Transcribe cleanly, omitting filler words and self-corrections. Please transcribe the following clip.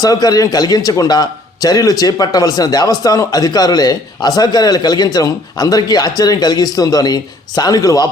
అసౌకర్యం కలిగించకుండా చర్యలు చేపట్టవలసిన దేవస్థానం అధికారులే అసౌకర్యాలు కలిగించడం అందరికీ ఆశ్చర్యం కలిగిస్తుందని స్థానికులు.